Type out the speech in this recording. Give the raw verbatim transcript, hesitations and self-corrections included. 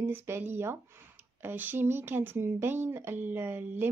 بالنسبة ليا chimie كانت من بين. Les.